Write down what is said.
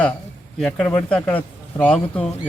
ఎక్కడ పడితే అక్కడ త్రాగుతూ.